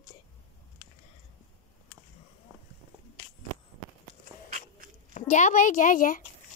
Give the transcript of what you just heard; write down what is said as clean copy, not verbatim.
Gel buraya, gel gel.